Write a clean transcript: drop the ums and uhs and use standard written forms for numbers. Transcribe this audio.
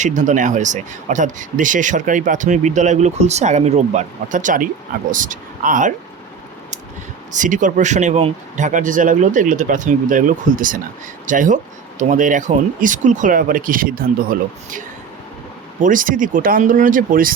সিদ্ধান্ত নেওয়া হয়েছে। অর্থাৎ দেশের সরকারি প্রাথমিক বিদ্যালয়গুলো খুলছে আগামী রোববার, অর্থাৎ 4ই আগস্ট। আর সিটি কর্পোরেশন এবং ঢাকার যে জেলাগুলোতে, এগুলোতে প্রাথমিক বিদ্যালয়গুলো খুলতেছে না। যাই হোক, তোমাদের এখন স্কুল খোলার ব্যাপারে কী সিদ্ধান্ত হলো? পরিস্থিতি, কোটা আন্দোলনের যে পরিস্থিতি।